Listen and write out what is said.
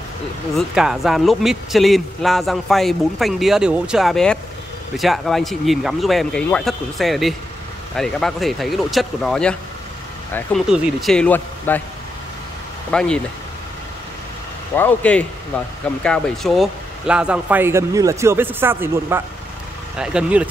Cả dàn lốp Michelin, la răng phay, 4 phanh đĩa đều hỗ trợ ABS. Được chưa? Các anh chị nhìn ngắm giúp em cái ngoại thất của chiếc xe này đi. Đấy, để các bác có thể thấy cái độ chất của nó nhá. Đấy, không có từ gì để chê luôn. Đây, các bác nhìn này, quá ok. Và gầm cao 7 chỗ, la răng phay gần như là chưa vết xước sát gì luôn các bạn. Đấy, gần như là.